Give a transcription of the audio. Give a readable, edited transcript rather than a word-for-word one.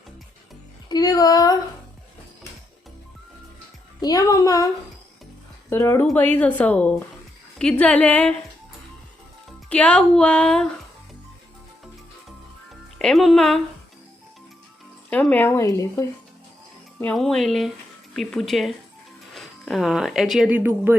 कितें गो? या मम्मा, रडू बाईच आसा हो. कित जालें? क्या हुआ? ए मम्मा, म्याव आयले पळय, म्याव आयले पिपूचे. हेची आदी दूख.